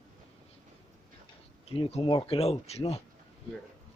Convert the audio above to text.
Then you can work it out, you know. Yeah.